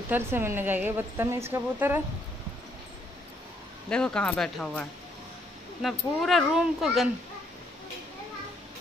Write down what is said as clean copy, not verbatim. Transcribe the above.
कबूतर से मिलने जाएगी, बदतमीज कबूतर है। देखो कहाँ बैठा हुआ है ना, पूरा रूम को गंद।